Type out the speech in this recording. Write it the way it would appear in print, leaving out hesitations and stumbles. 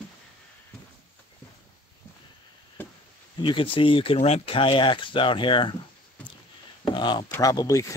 You can see you can rent kayaks down here. Probably.